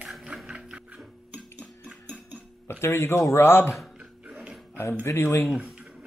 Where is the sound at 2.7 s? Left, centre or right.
Left.